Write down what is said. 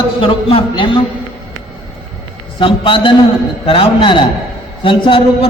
સ્વરૂપમાં પ્રેમ સંપાદન કરાવનારા, સંસાર રૂપ.